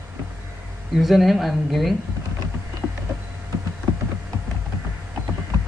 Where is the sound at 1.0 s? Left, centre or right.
Centre.